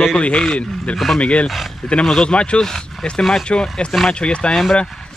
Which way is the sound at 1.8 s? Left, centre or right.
Centre.